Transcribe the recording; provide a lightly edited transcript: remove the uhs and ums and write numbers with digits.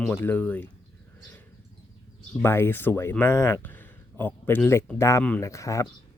หมดเลย ใบสวยมาก ออกเป็นเหล็กดำนะครับ